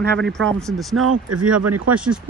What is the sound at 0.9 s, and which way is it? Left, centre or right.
Speech, right.